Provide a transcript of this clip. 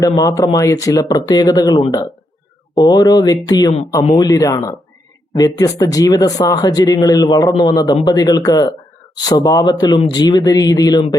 മാത്രമായ ചില പ്രത്യേകതകളുണ്ട്. ഓരോ വ്യക്തിയും അമൂല്യരാണ്. വ്യത്യസ്ത ജീവിത സാഹചര്യങ്ങളിൽ വളർന്നു വന്ന ദമ്പതികൾക്ക് സ്വഭാവത്തിലും ജീവിത രീതിയിലും.